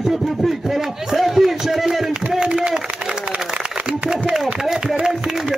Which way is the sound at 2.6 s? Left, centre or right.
Centre.